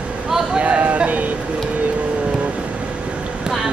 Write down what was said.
やめてよ。